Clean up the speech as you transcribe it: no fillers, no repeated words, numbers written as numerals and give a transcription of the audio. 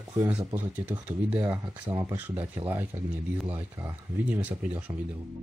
Ďakujem za pozretie tohto videa, ak sa vám páčilo, dajte like, ak nie dislike a vidíme sa pri ďalšom videu.